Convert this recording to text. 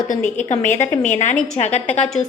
ఇక మీదట మీనాని జాగ్రత్తగా.